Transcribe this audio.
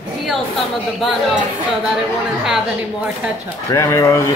Peel some of the bun off so that it wouldn't have any more ketchup. Grammy, what was your